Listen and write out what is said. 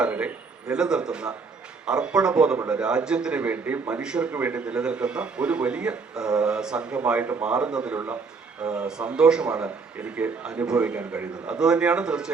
നിലനിർത്തുന്ന അർപ്പണബോധമുള്ള, രാജ്യത്തിന് വേണ്ടി മനുഷ്യർക്ക് വേണ്ടി നിലനിൽക്കുന്ന ഒരു വലിയ സംഘമായിട്ട് മാറുന്നതിലുള്ള സന്തോഷമാണ് എനിക്ക് അനുഭവിക്കാൻ കഴിയുന്നത്. അതുതന്നെയാണ് തീർച്ചയായും.